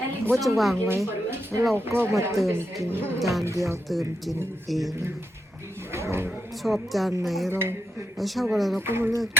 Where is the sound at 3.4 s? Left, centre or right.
Right.